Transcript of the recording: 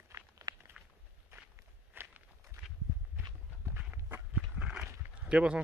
¿Qué pasó?